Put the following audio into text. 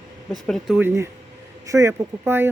Безпритульні. Що я покупаю?